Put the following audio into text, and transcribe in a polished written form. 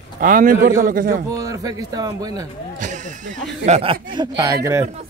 Ah, no importa lo que sea. Yo puedo dar fe que estaban buenas. Ah, crees.